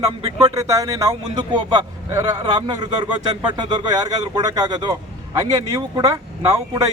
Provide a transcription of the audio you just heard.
ನಮ್ಗೆ ಬಿಟ್ಕೊಟ್ರೆ ತಾನೇ ನಾವು ಮುಂದಕ್ಕೂ ಒಬ್ಬ ರಾಮನಗರದವ್ರಿಗೋ ಚನ್ನಪಟ್ಟಣದವ್ರಿಗೋ ಯಾರಿಗಾದ್ರೂ ಕೊಡೋಕ್ಕಾಗೋದು. ಹಂಗೆ ನೀವು ಕೂಡ ನಾವು ಕೂಡ.